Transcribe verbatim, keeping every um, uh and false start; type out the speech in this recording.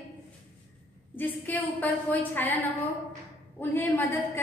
जिसके ऊपर कोई छाया न हो, उन्हें मदद।